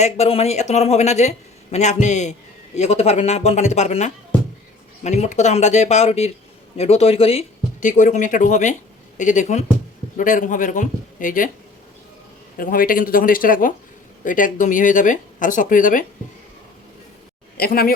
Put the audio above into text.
একবারও মানে এত নরম হবে না যে মানে আপনি ইয়ে করতে পারবেন না, বন বানাতে পারবেন না। মানে মোট কথা আমরা যে পাউরুটির ডো তৈরি করি ঠিক ওইরকমই একটা ডো হবে। এই যে দেখুন ডোটা এরকম হবে, এরকম, এই যে এরকম হবে। এটা কিন্তু যখন রেস্টে রাখবো তো এটা একদম ইয়ে হয়ে যাবে, আরও সফট হয়ে যাবে। এখন আমি